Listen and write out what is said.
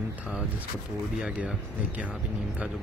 था जिसको तोड़ दिया गया, एक यहाँ भी नीम था जो।